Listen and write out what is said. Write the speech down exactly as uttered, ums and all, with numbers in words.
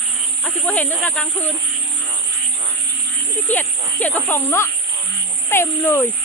อาสิบเห็นตั้งแต่กลางคืน นี่เขียดเขียดกระป๋องเนาะ เต็มเลย